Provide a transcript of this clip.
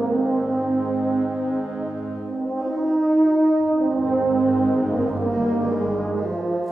(no speech)